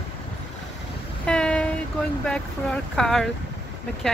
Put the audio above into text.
Hey, going back for our car.